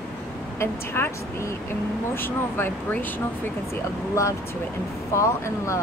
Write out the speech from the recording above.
Attach the emotional, vibrational frequency of love to it and fall in love.